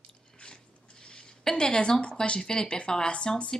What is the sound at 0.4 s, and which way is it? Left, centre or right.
Speech, left.